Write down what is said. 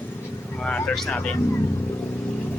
Mga hunters natin.